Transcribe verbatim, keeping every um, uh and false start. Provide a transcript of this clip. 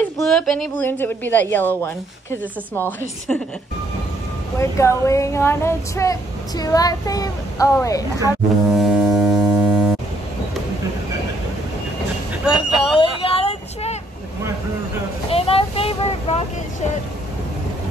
Blew up any balloons, it would be that yellow one because it's the smallest. We're going on a trip to our favorite. Oh wait. How... We're going on a trip in our favorite rocket ship.